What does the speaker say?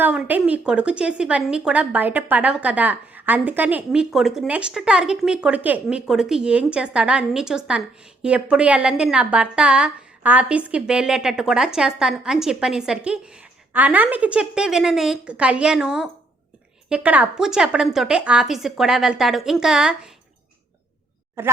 ఉంటే మీ కొడుకు చేసేవన్నీ కూడా బయట పడవు కదా. అందుకనే మీ కొడుకు నెక్స్ట్ టార్గెట్ మీ కొడుకే. మీ కొడుకు ఏం చేస్తాడో అన్నీ చూస్తాను. ఎప్పుడు వెళ్ళంది నా భర్త ఆఫీస్కి వెళ్ళేటట్టు కూడా చేస్తాను అని చెప్పనేసరికి అనామికి చెప్తే వినని కళ్యాణ్ ఇక్కడ అప్పు చెప్పడంతో ఆఫీస్కి కూడా వెళ్తాడు. ఇంకా.